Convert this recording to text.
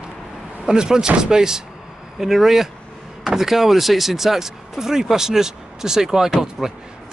And there's plenty of space in the rear of the car with the seats intact for three passengers to sit quite comfortably.